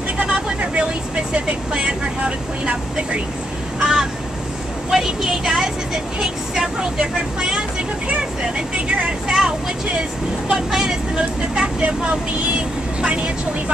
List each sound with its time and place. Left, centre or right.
0.2 s vehicle: right
1.3 s speech: centre
3.8 s speech: centre
10.5 s speech: centre